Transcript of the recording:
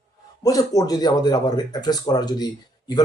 বলছে কোর্ট যদি আমাদের আবার অ্যাফ্রেস করার যদি।